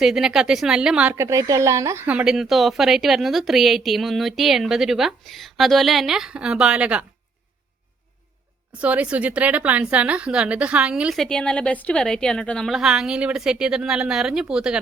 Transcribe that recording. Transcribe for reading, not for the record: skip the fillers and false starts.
ഇതിനൊക്കെ അത്യാവശ്യം നല്ല മാർക്കറ്റ് റേറ്റ് ഉള്ളതാണ്. നമ്മുടെ ഇന്നത്തെ ഓഫർ റേറ്റ് വരുന്നത് 380, 380 രൂപ. അതുപോലെ തന്നെ ബാലക, സോറി, സുചിത്രയുടെ പ്ലാന്റ്സ് ആണ്. ഇതാണ്. ഇത് ഹാങ്ങിൽ സെറ്റ് ചെയ്യാൻ നല്ല ബെസ്റ്റ് വെറൈറ്റി ആണ് കേട്ടോ. നമ്മൾ ഹാങ്ങിൽ ഇവിടെ സെറ്റ് ചെയ്തിട്ട് നല്ല നിറഞ്ഞു പൂത്ത്.